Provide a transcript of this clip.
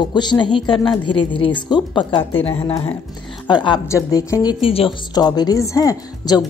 कुछ नहीं करना, धीरे धीरे इसको पकाते रहना है। और आप जब देखेंगे कि जो स्ट्रॉबेरीज़ हैं जब